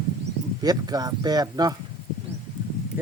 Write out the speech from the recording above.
เป็ดกับแปดเนาะ